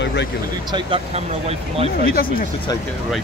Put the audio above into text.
Regularly. Will you take that camera away from my face? No, he doesn't have to take it away.